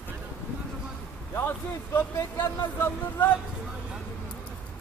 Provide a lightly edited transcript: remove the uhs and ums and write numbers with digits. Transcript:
Yasin top beklenmez alınır lan.